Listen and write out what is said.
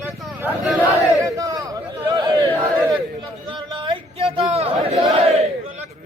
లబ్ధిదారుల ఐక్యత.